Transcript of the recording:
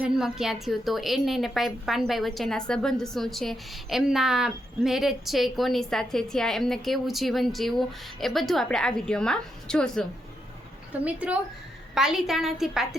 જન્મ ક્યાં થયો હતો, એને ને પાનબાઈ વચ્ચેના સંબંધ શું છે, એમના મેરેજ છે એ કોની સાથે થયા, એમને કેવું જીવન જીવવું, એ બધું આપણે આ વિડીયોમાં જોશું. તો મિત્રો, પાલીતાણાથી 35